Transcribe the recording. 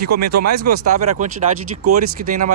Que comentou mais gostava era a quantidade de cores que tem na